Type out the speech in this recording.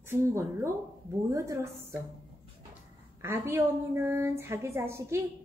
궁궐로 모여들었어. 아비 어미는 자기 자식이